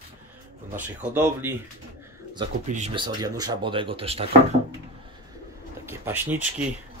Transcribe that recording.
Do naszej hodowli. Zakupiliśmy sobie od Janusza Bodego też takie paśniczki.